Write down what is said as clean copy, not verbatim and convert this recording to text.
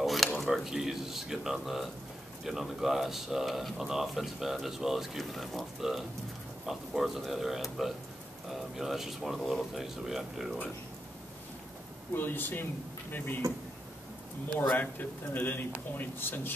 Always one of our keys is getting on the glass on the offensive end, as well as keeping them off the boards on the other end. But that's just one of the little things that we have to do to win. Will, you seem maybe more active than at any point since